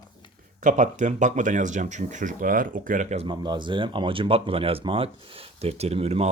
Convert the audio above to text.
Kapattım. Bakmadan yazacağım çünkü çocuklar. Okuyarak yazmam lazım. Amacım bakmadan yazmak. Defterimi önüme.